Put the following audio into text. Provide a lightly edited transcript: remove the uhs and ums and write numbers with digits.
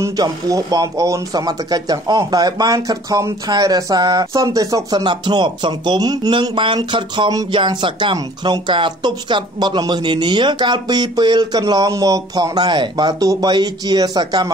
ចំពោះបងប្អូនសមត្ថកិច្ចទាំងអស់ដែលបានខិតខំថែរក្សាសន្តិសុខសណ្ដាប់ធ្នាប់សង្គម និងបានខិតខំយ៉ាងសកម្មក្នុងការទប់ស្កាត់បទល្មើសនានាកាលពីពេលកន្លងមកផងដែរ។ បើទោះបីជាសកម្ម